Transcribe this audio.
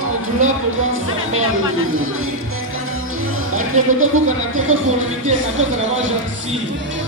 Enveloppe mwa symbole. Bandeko, tobukana te, tofongola mitema, tozala mwa gentil.